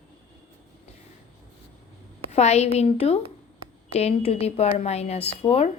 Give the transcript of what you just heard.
5 into 10 to the power minus 4.